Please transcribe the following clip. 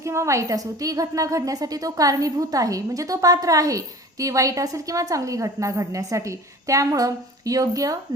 किंवा वाईट असो, ती घटना घडण्यासाठी तो कारणीभूत आहे, म्हणजे तो पात्र आहे, ती वाईट असेल किंवा चांगली घटना घडण्यासाठी. त्यामुळं योग्य.